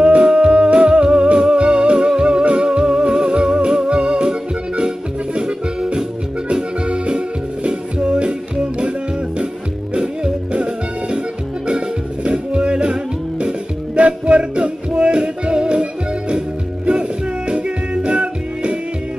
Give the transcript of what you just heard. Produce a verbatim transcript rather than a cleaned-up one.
Soy como las gaviotas que vuelan de puerto en puerto. Yo sé que la vida.